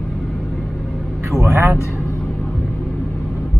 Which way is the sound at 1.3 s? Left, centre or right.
Right.